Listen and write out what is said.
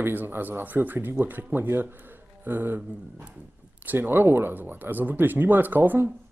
Gewesen. Also dafür, für die Uhr kriegt man hier 10 Euro oder sowas. Also wirklich niemals kaufen.